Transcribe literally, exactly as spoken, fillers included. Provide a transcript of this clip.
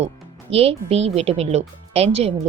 ఏ, B విటమిన్లు, ఎంజైములు.